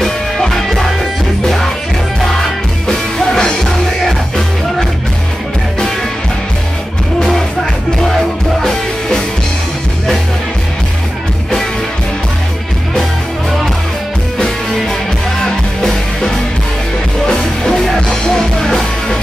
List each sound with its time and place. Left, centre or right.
0.0 s music: centre
2.9 s music: centre
8.1 s music: centre
14.4 s music: centre
17.3 s music: centre